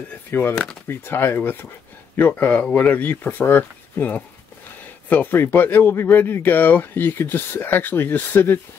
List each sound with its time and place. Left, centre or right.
0.3 s speech: left